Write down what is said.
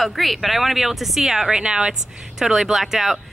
Oh, great, but I want to be able to see out. Right now it's totally blacked out.